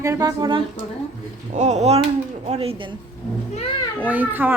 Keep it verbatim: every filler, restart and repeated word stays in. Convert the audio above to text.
আগের পাকোড়া ও ওর ওর এই দেন, ওই খাওয়ার।